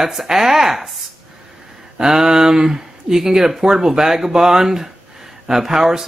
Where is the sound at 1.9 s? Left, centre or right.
Centre.